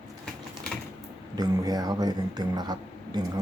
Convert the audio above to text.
ดึงแพเข้าไปตึงๆนะครับ ดึงข้าง